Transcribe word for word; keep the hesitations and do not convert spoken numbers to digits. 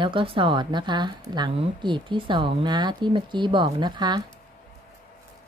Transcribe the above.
แล้วก็สอดนะคะหลังกลีบที่สองนะที่เมื่อกี้บอกนะคะ